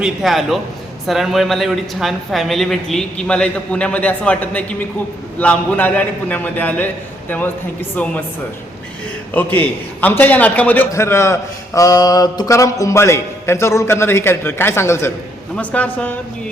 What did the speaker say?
इथे आलो. सरांमुळे मला एवढी छान फॅमिली भेटली की मला इथं पुण्यामध्ये असं वाटत नाही की मी खूप लांबून आलो आणि पुण्यामध्ये आलो आहे. त्यामुळे thank you so much sir. Okay, आमच्या या नाटकामध्ये तर तुकाराम ओंबाळे त्यांचा रोल करणारे हे कॅरेक्टर, काय सांगाल सर? नमस्कार सर, मी.